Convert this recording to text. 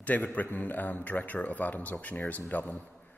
David Britton, Director of Adams Auctioneers in Dublin.